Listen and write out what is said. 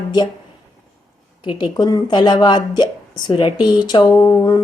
किटिकुन्तलवाद्य सुरटी.